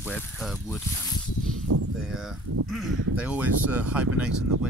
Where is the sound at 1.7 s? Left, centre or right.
Right.